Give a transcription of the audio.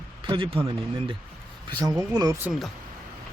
표지판은 있는데 비상공구는 없습니다.